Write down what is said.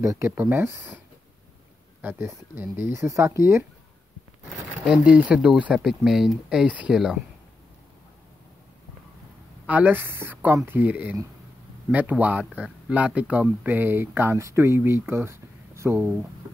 De kippenmest. Dat is in deze zak hier. In deze doos heb ik mijn eischillen. Alles komt hierin. Met water. Laat ik hem bij kans 2 weken zo.